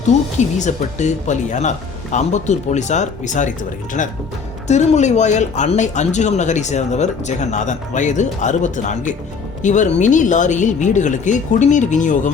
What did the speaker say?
தூக்கி வீசப்பட்டு பலியானார். அம்பத்தூர் போலீசார் விசாரித்து வருகின்றனர். திருமுல்லைவாயல் அன்னை அஞ்சுகம் நகரை சேர்ந்தவர் ஜெகநாதன், வயது 64. இவர் மினி லாரியில் வீடுகளுக்கு குடிநீர் விநியோகம்